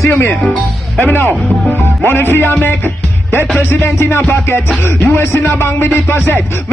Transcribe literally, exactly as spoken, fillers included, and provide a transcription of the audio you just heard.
See me? Let me now. Money for your make. Dead president in a pocket. U S in a bank with deposit.